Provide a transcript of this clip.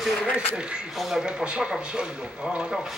C'est vrai qu'on n'avait pas ça comme ça, nous autres. Ah, non.